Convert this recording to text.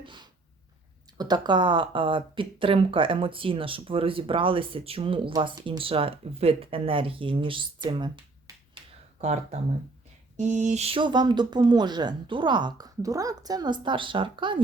Отака підтримка емоційна, щоб ви розібралися, чому у вас інша вид енергії, ніж з цими картами. І що вам допоможе? Дурак. Дурак — це на старший аркан.